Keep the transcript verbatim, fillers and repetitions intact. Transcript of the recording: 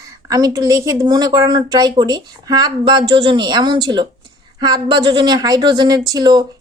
আমি একটু লিখে মনে করানোর ট্রাই করি। হাত বা যোজনী এমন ছিল, হাত বা যোজনী হাইড্রোজেনের ছিল।